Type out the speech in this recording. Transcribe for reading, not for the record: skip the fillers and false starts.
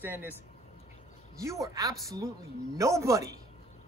This. You are absolutely nobody.